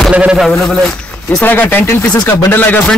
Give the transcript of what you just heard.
अलग अलग अवेलेबल है। इस तरह का 10-10 पीसेस का बंडल आएगा फ्रेंड।